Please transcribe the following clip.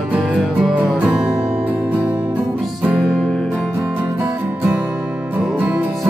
Беларуси.